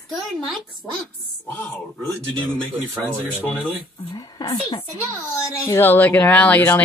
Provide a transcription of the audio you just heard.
Girl in my class. Wow, really? Did you make any friends at your school in Italy? Si, signore. He's all looking around like you don't.